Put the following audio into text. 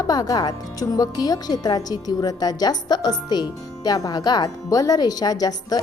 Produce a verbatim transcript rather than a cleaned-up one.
भागात चुंबकीय क्षेत्राची तीव्रता जास्त असते त्या भागात बलरेषा जास्त.